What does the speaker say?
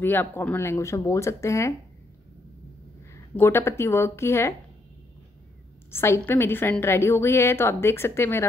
भी आप common language में बोल सकते हैं। गोटापत्ती वर्क की है। साइड पे मेरी फ्रेंड रेडी हो गई है, तो आप देख सकते हैं मेरा।